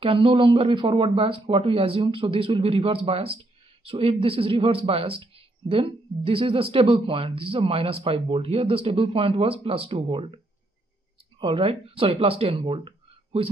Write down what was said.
can no longer be forward biased, what we assumed. So this will be reverse biased. So if this is reverse biased, then this is the stable point. This is a minus 5 volt. Here the stable point was plus 2 volt. All right, sorry, plus 10 volt, which